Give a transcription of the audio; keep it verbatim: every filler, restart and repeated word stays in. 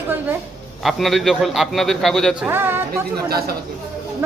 করবে। আপনারই দখল, আপনাদের কাগজ আছে? হ্যাঁ, কত।